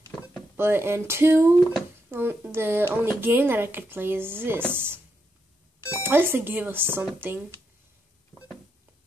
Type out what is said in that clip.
But and two, the only game that I could play is this. At least they gave us something.